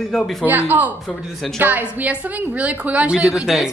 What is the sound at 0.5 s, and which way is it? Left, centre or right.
A woman's voice, right.